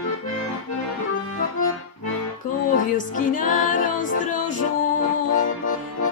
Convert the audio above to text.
Koło wioski na rozdrożu.